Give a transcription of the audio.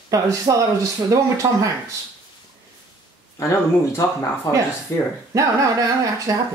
No, I just thought that was just the one with Tom Hanks. I know the movie you're talking about. I thought it was just a theory. No, it actually happened.